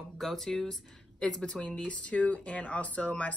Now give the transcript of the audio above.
Go-tos, it's between these two and also my